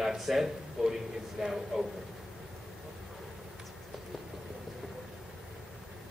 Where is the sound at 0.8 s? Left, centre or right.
Centre.